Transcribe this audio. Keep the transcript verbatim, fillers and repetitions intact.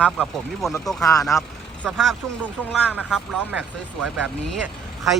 ครับกับผมนิพนธ์ออโต้คาร์นะครับ สภาพช่วงลงช่วงล่างนะครับล้อแม็กสวยๆแบบนี้ใคร